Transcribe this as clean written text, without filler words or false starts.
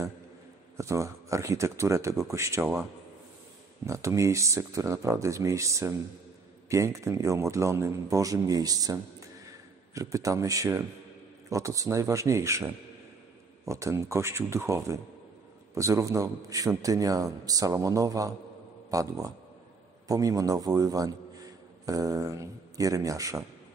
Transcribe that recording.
Na tą architekturę tego kościoła, na to miejsce, które naprawdę jest miejscem pięknym i omodlonym, Bożym miejscem, że pytamy się o to, co najważniejsze, o ten kościół duchowy. Bo zarówno świątynia Salomonowa padła, pomimo nawoływań Jeremiasza.